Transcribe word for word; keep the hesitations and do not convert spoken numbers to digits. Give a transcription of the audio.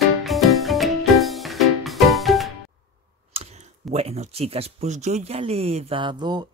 Bueno, chicas, pues yo ya le he dado